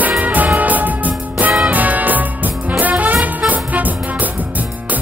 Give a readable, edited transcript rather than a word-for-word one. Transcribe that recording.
(no speech)